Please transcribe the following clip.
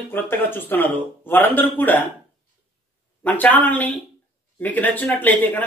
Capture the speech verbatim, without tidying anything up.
క్రొత్తగా చూస్తున్నారు వారందరూ కూడా మన ఛానల్ని మీకు నచ్చినట్లయితే కనుక.